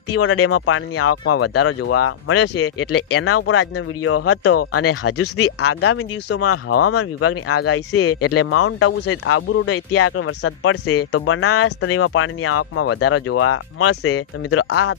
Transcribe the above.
દાંતીવાડા ડેમમાં પાણીની આવકમાં વધારો જોવા મળ્યો છે. એટલે એના ઉપર આજનો વિડીયો હતો. અને હજુ સુધી આગામી દિવસોમાં હવામાન વિભાગની આગાહી છે, એટલે માઉન્ટ આબુ સહિત આબુ રોડ ત્યાં આગળ વરસાદ પડશે તો બનાસ નદીમાં પાણીની આવકમાં વધારો જોવા મળશે. તો મિત્રો, આ.